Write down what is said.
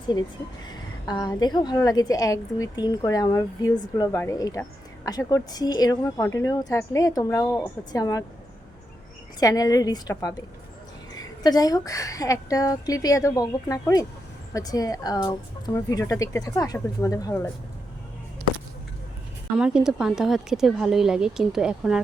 ছেড়েছি। দেখেও ভালো লাগে যে 1 2 3 করে আমার ভিউজগুলো বাড়ে। এটা আশা করছি এরকম কন্টিনিউ থাকলে তোমরাও হচ্ছে আমার চ্যানেলের রিচটা পাবে। তো যাই হোক, একটা ক্লিপে এত বকবক না করে হচ্ছে তোমরা ভিডিওটা দেখতে থাকো, আশা করি তোমাদের ভালো লাগবে। আমার কিন্তু পান্তা ভাত খেতে ভালোই লাগে, কিন্তু এখন আর।